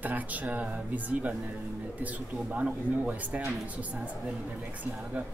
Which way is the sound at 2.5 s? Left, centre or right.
Centre.